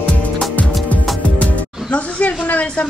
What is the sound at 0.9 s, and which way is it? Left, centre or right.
Music, left.